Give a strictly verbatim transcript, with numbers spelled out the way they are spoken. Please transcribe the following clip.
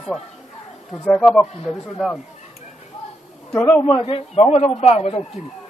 Fois tozalaka bakunda biso nano, toza komona ke bango baza kobanga, baza kokima.